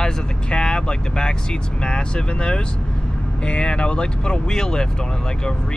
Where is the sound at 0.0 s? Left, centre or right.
Centre.